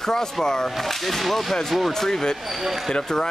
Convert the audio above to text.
Crossbar. Jason Lopez will retrieve it. Hit up to Ryan.